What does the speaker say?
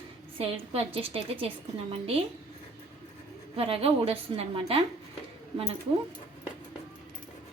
సైడ్కు adjust అయితే చేసుకుందామండి. త్వరగా ఊడొస్తుంది అనమాట మనకు.